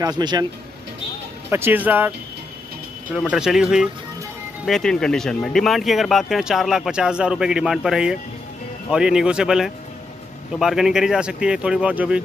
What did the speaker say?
Transmission, 25,000 kilometre चली हुई, बेहतरीन कंडीशन में। डिमांड की अगर बात करें 4,50,000 रुपये की डिमांड पर है ये, और ये निगोशिएबल है, तो बार्गेनिंग करी जा सकती है थोड़ी बहुत जो भी।